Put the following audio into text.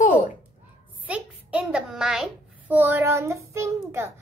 4. 6 in the mind, 4 on the finger.